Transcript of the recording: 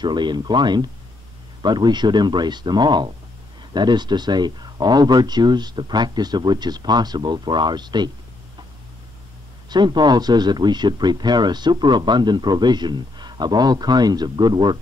Inclined, but we should embrace them all. That is to say, all virtues, the practice of which is possible for our state. St. Paul says that we should prepare a superabundant provision of all kinds of good works.